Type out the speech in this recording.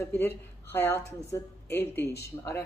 Hayatınızı ev değişimi, araç